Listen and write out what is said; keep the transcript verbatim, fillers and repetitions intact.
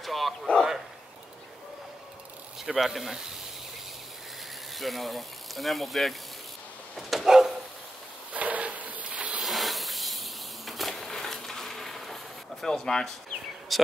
It's awkward there. Let's get back in there. Do another one. And then we'll dig. That feels nice. So.